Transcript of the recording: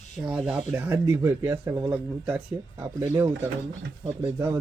આજ આપણે હાર્દિકભાઈ special vlog ઉતારશે, આપણે નહીં ઉતારવાનું, આપણે જવાનું.